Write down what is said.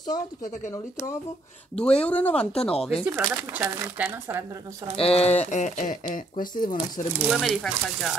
Aspetta che non li trovo. 2,99 euro. Questi però da pucciare nel tè non sarebbero, non saranno Questi devono essere buoni. Due me li fai assaggiare.